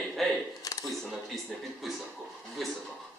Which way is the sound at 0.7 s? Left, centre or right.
Left.